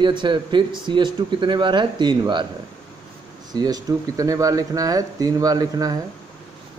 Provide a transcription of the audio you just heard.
CH है, फिर CH2 कितने बार है, 3 बार है। CH2 कितने बार लिखना है, 3 बार लिखना है।